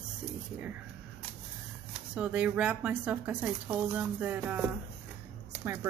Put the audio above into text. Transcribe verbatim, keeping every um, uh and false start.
Let's see here. So they wrapped my stuff 'cause I told them that, uh, it's my birthday.